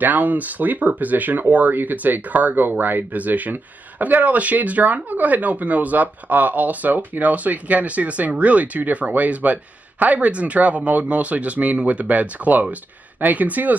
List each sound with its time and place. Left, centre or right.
0.0 s speech: right